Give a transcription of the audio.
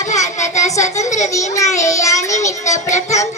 भारताचा स्वातंत्र्य दिन आहे. या निमित्त प्रथम.